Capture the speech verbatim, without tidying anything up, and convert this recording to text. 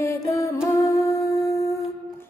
ग म।